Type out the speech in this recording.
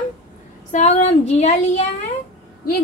100 ग्राम जीरा लिया है। ये।